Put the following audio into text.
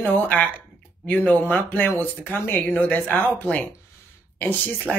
My plan was to come here. You know, that's our plan. And she's like,